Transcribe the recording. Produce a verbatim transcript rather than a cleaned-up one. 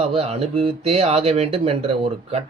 அனுபவித்தே ஆக வேண்டும் என்ற ஒரு கட்.